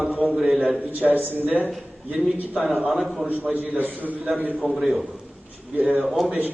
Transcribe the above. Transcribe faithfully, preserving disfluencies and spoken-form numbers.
Kongreler içerisinde yirmi iki tane ana konuşmacıyla sürdürülen bir kongre yok. on beş.